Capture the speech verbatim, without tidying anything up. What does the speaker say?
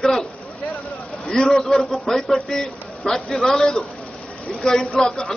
ఎకరాలు ఈ రోజు వరకు భయపెట్టి ఫ్యాక్టరీ రాలేదు. ఇంకా ఇంట్లో అక్క-